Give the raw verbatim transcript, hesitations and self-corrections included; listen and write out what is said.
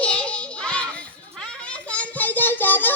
હા હા, શાંત થઈ જાવ, ચાલો.